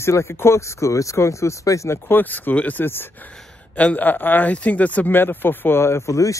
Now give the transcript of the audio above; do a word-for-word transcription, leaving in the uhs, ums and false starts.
See, like a corkscrew, it's going through space in a corkscrew. It's, it's, and I, I think that's a metaphor for evolution.